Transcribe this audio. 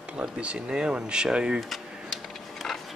Plug this in now and show you.